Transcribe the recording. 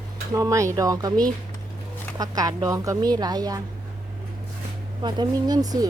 หน่อไม้ดองก็มี ผักกาดดองก็มีหลายอย่าง ว่าแต่มีเงินซื้อ